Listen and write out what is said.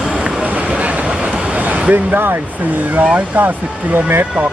วิ่งได้ 490 กิโลเมตรต่อ